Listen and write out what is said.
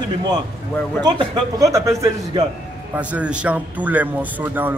Mémoire. Ouais. Pourquoi on t'appelle Serge Giga? Parce que je chante tous les morceaux dans le